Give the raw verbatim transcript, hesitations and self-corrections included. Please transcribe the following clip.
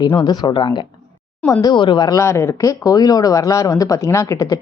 அப்படின்னு வந்து சொல்கிறாங்க. வந்து ஒரு வரலாறு இருக்குது. கோயிலோட வரலாறு வந்து பார்த்திங்கன்னா கிட்டத்தட்ட.